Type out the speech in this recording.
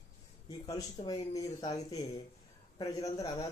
ఈ కలుషితమైన నీరు తాగితే ప్రజలందరూ.